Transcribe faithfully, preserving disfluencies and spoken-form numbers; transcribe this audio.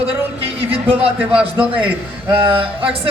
Подарунки і відбивати ваш donate. Е, Аксес.